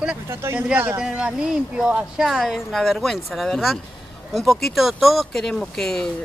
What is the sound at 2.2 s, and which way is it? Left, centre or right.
Speech, centre.